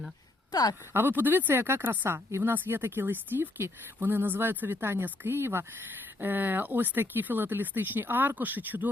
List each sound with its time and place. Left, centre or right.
0.5 s speech: left
0.9 s speech: right